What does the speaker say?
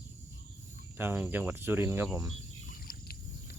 ทางจังหวัดสุรินทร์ครับผม